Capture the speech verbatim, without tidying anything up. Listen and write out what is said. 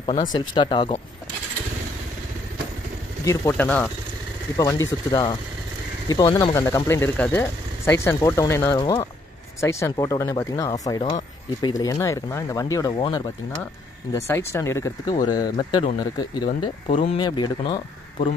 பண்ணால் self start ஆகும். கீர் போட்டேன்னா இப்போ வண்டி சுற்றுதா? இப்போ வந்து நமக்கு அந்த கம்ப்ளைண்ட் இருக்காது. சைட் ஸ்டாண்ட் போட்ட உடனே என்ன ஆகும், சைட் ஸ்டாண்ட் போட்ட உடனே பார்த்தீங்கன்னா ஆஃப் ஆகிடும். இப்போ இதில் என்ன இருக்குன்னா, இந்த வண்டியோட ஓனர் பார்த்தீங்கன்னா இந்த சைட் ஸ்டாண்ட் எடுக்கிறதுக்கு ஒரு மெத்தட் ஒன்று இருக்குது. இது வந்து பொறுமையாக இப்படி எடுக்கணும். பொறுமை.